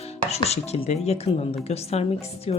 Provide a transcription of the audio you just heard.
Şu şekilde yakından da göstermek istiyorum.